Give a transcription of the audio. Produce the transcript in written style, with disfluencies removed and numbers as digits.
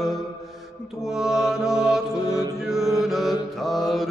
Toi, notre Dieu, ne tarde.